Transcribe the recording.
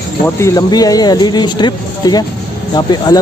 बहुत ही लंबी है ये LED strip, ठीक है। यहाँ पे अलग।